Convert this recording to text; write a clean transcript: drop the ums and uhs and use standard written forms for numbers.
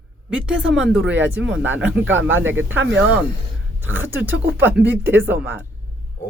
밑에서만 놀아야지 뭐 나는. 그러니까 만약에 타면 저쪽 초코빵 밑에서만.